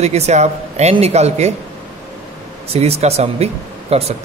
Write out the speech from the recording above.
तरीके से आप एन निकाल के सीरीज का सम भी कर सकते।